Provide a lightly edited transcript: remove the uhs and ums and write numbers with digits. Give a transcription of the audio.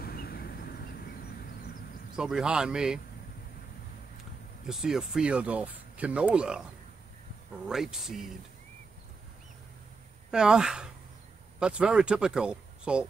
So behind me, you see a field of canola, rapeseed. Yeah, that's very typical. So